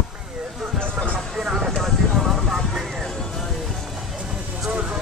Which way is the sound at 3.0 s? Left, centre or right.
Centre.